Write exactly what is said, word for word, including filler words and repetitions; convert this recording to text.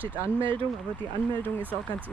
Steht Anmeldung, aber die Anmeldung ist auch ganz